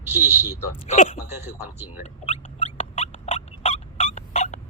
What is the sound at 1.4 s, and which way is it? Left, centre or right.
Speech, centre.